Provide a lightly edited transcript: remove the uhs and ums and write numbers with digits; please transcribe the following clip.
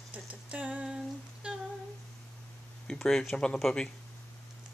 Dun, dun, dun, dun. Be brave, jump on the puppy.